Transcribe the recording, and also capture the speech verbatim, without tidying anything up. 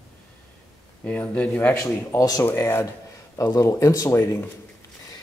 And then you actually also add a little insulating.